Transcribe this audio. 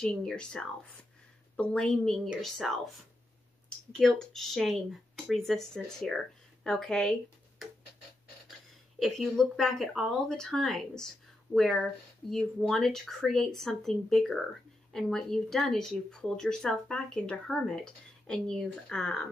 Yourself, blaming yourself, guilt, shame, resistance here, okay? If you look back at all the times where you've wanted to create something bigger, and what you've done is you've pulled yourself back into hermit and you've